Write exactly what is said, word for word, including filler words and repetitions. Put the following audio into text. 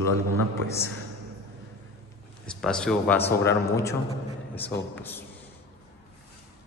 Duda alguna, pues espacio va a sobrar mucho. Eso pues.